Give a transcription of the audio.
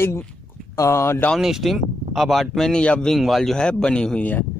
एक down stream abutment या wing वाल जो है बनी हुई है।